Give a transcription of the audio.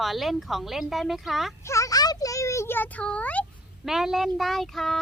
อเล่นของเล่นได้ไหมคะ Can I play with your toy? แม่เล่นได้ค่ะ